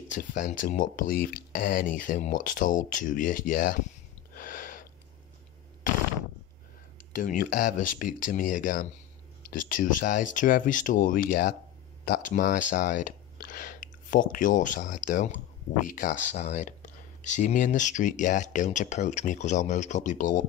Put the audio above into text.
To Fenton what believe anything what's told to you, yeah? Don't you ever speak to me again. There's two sides to every story, yeah? That's my side. Fuck your side, though. Weak ass side. See me in the street, yeah? Don't approach me, because I'll most probably blow up.